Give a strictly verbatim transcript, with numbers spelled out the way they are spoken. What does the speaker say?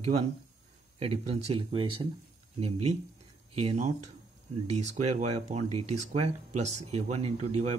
Given a differential equation, namely a naught d square y upon dt square plus a one into dy.